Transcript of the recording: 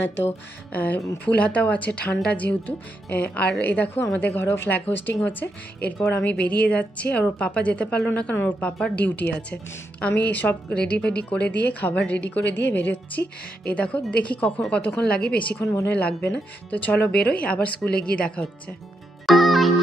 তো ফুল হাতাও আছে, ঠান্ডা যেহেতু। আর এ দেখো আমাদের ঘরেও ফ্ল্যাগ হোস্টিং হচ্ছে। এরপর আমি বেরিয়ে যাচ্ছি, আর ওর পাপা যেতে পারলো না কারণ ওর পাপার ডিউটি আছে। আমি সব রেডি ফেডি করে দিয়ে, খাবার রেডি করে দিয়ে বেরোচ্ছি। এ দেখো, দেখি কখন কতক্ষণ লাগে, বেশিক্ষণ মনে হয় লাগবে না। তো চলো বেরোই, আবার স্কুলে গিয়ে দেখা হচ্ছে।